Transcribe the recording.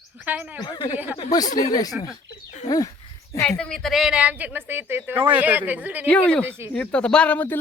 काय नाही, बसली. बसली रेशमा. काय तुम्ही तर ये नाही आमच्या नसतं येतो येतो. केव्हा येताय तुम्ही? येऊ येऊ, येतो आता बारामती.